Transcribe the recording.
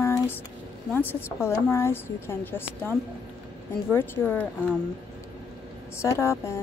Once it's polymerized, you can just invert your setup.